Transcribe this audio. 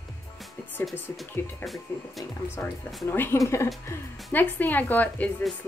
It's super, super cute to every single thing. I'm sorry if that's annoying. Next thing I got is this